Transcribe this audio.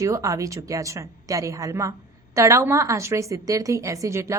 આવી ચૂક્યા છે, ત્યારે હાલમાં તળાવમાં આશરે 70થી 80 જેટલા.